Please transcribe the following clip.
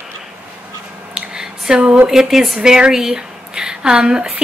So it is very